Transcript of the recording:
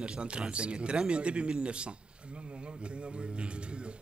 1935, train bien depuis 1900. Non, non,.